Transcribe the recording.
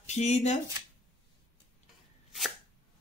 Pine.